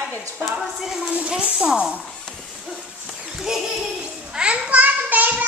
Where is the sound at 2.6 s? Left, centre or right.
Centre.